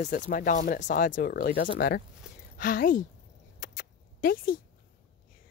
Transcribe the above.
That's my dominant side, so it really doesn't matter. Hi, Daisy.